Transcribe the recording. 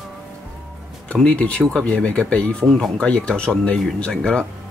咁呢碟超級惹味嘅避風塘雞翼就順利完成㗎啦。